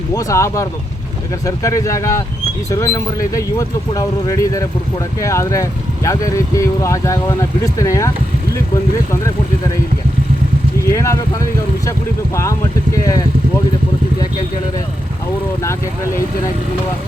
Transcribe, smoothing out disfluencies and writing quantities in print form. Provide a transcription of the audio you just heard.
ಮೋಸ ಆಗಬಾರ್ದು. ಯಾಕಂದ್ರೆ ಸರ್ಕಾರಿ ಜಾಗ ಈ ಸರ್ವೆ ನಂಬರ್ಲಿ ಇದೆ. ಇವತ್ತು ಕೂಡ ಅವರು ರೆಡಿ ಇದ್ದಾರೆ ಬಿಟ್ಕೊಡೋಕ್ಕೆ. ಆದರೆ ಯಾವುದೇ ರೀತಿ ಇವರು ಆ ಜಾಗವನ್ನು ಬಿಡಿಸ್ತೇನೆಯ ಇಲ್ಲಿಗೆ ಬಂದರೆ ತೊಂದರೆ ಕೊಡ್ತಿದ್ದಾರೆ. ಇಲ್ಲಿಗೆ ಈಗ ಏನಾಗಬೇಕು ಅಂದರೆ ಈಗ ಅವ್ರು ವಿಷ ಕುಡಿಬೇಕು, ಆ ಮಟ್ಟಕ್ಕೆ ಹೋಗಿದೆ ಪರಿಸ್ಥಿತಿ. ಯಾಕೆ ಅಂತ ಹೇಳಿದ್ರೆ ಅವರು 4 ಎಕರೆಯಲ್ಲಿ 5 ಜನ ಇದ್ರು.